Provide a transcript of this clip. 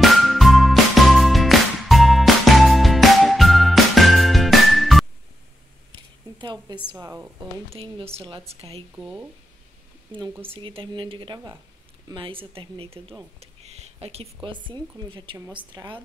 Então, pessoal, ontem meu celular descarregou, não consegui terminar de gravar, mas eu terminei tudo ontem. Aqui ficou assim, como eu já tinha mostrado.